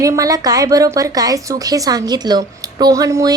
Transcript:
तिने मला काय बरोबर काय चूक हे सांगितलं. रोहनमुळे.